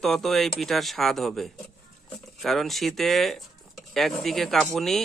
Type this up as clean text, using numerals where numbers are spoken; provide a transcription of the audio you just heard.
তত এই পিঠার স্বাদ হবে, কারণ শীতে একদিকে কাঁপুনি।